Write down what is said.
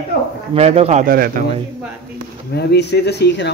मैं तो खाता रहता हूँ भाई। मैं भी इससे तो सीख रहा हूँ।